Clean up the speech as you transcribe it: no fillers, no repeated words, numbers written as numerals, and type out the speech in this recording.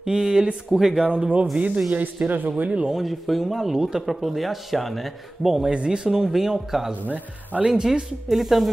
E eles escorregaram do meu ouvido e a esteira jogou ele longe, foi uma luta para poder achar, né? Bom, mas isso não vem ao caso, né? Além disso, ele também